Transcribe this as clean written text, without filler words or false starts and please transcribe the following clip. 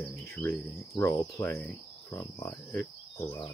Finish reading, role-playing from my erotic.